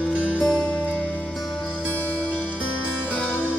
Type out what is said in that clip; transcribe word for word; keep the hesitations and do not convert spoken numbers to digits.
(no speech)